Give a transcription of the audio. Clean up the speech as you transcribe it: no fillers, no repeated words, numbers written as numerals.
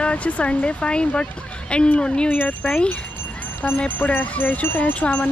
ଅଛି ସଣ୍ଡେ ପାଇଁ but and new year ପାଇଁ। ତ ଆମେ ଏପଟେ ଆସିଯାଇଛୁ, କାହିଁକିନା ଛୁଆମାନେ।